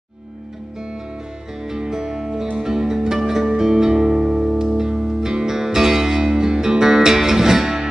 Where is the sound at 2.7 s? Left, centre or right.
Centre.